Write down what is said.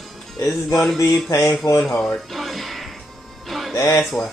This is going to be painful and hard. That's why.